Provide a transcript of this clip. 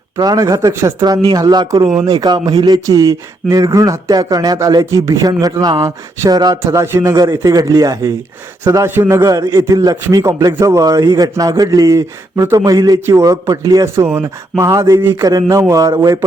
प्राणघातक शस्त्रांनी हल्ला करून एका महिलेची निर्घृण हत्या करण्यात आल्याची भीषण घटना शहरात सदाशिवनगर येथे घडली आहे. सदाशिवनगर येथील लक्ष्मी कॉम्प्लेक्सजवळ ही घटना घडली. मृत महिलेची ओळख पटली असून महादेवी करेन्नवर, वय.